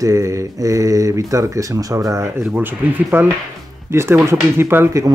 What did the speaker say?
Evitar que se nos abra el bolso principal. Y este bolso principal, que como